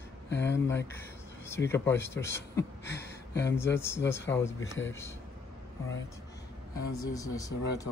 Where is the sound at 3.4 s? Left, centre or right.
Centre.